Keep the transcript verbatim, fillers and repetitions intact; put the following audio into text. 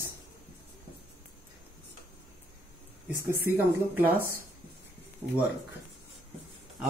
इसका सी का मतलब क्लास वर्क।